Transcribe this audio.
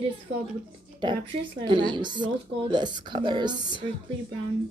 It is filled with rapturous lilac, use rose gold, this colors. Berkeley brown.